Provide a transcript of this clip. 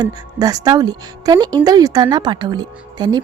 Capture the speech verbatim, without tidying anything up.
धास्तावली. त्यांनी इंद्रजितांना पाठवले. त्यांनी.